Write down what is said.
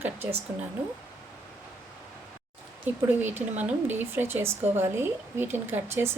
Cut చేసుకున్నాను. ఇప్పుడు వీటిని మనం డీప్ ఫ్రై చేసుకోవాలి. వీటిని కట్ చేసి.